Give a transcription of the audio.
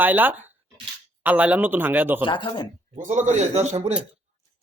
লাইলা আর লাইলার নতুন হাঙ্গায় দখল। চা খাবেন? গোসল করি তার শ্যাম্পু নে।